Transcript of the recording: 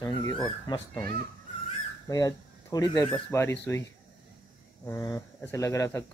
होंगे और मस्त होंगे। भाई आज थोड़ी देर बस बारिश हुई, ऐसा लग रहा था।